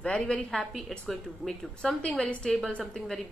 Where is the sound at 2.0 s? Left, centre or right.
Centre.